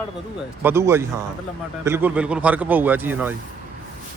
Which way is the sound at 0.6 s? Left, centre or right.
Centre.